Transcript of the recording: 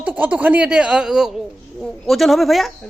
কতখানি এটা ওজন হবে ভাইয়া?